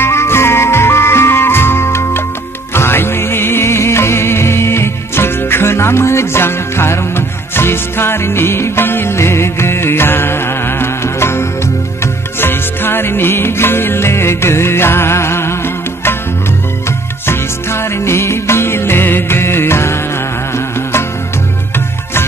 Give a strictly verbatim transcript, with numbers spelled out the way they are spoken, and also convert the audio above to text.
आये थिखोना मोजांथारमोन सिस्टारनि बिलोगोआ, सिस्टारनि बिलोगोआ, सिस्टारनि बिलोगोआ।